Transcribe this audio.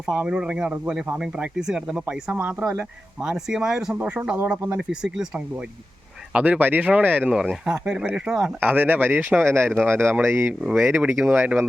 ഫാമിലൂടെ ഇറങ്ങി നടക്കുക അല്ലെങ്കിൽ ഫാമിംഗ് പ്രാക്ടീസ് നടത്തുമ്പോൾ പൈസ മാത്രമല്ല, മാനസികമായൊരു സന്തോഷമുണ്ട്, അതോടൊപ്പം തന്നെ ഫിസിക്കലി സ്ട്രെങ്തും ആയിരിക്കും. അതൊരു പരീക്ഷണം കൂടെ ആയിരുന്നു പറഞ്ഞു. ആ ഒരു പരീക്ഷണമാണ്. അതിന്റെ പരീക്ഷണം എന്നായിരുന്നു, അത് നമ്മുടെ ഈ വേര് പിടിക്കുന്നതുമായിട്ട്.